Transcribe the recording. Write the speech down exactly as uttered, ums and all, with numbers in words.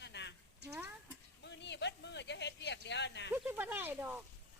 นะ ฮะ มือนี่เบิดมือจะเฮ็ดเวียกเดียวนะ คือสิบ่ได้ดอก